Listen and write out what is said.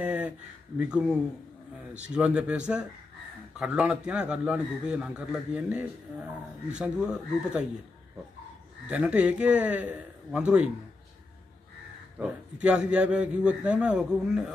මිගුමු සිරුවන්ද පෙස කඩලානක් තියෙනවා. කඩලානේ දූපතේ නම් කරලා තියෙන්නේ නිසඳුව දූපතයි කියලා. දැනට ඒකේ වඳුරෝ ඉන්නවා. ඉතිහාසය දිහා කිව්වොත් නෑම ඔක උන්නේ.